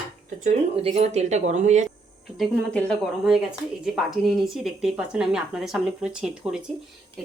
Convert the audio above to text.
তো চলুন, ওদিকে আমার তেলটা গরম হয়ে যাচ্ছে। তো দেখুন আমার তেলটা গরম হয়ে গেছে। এই যে বাটি নিয়ে নিয়েছি, দেখতেই পাচ্ছেন আমি আপনাদের সামনে পুরো ছেদ করেছি।